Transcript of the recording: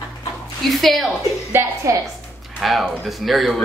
You failed that test. How? The scenario was.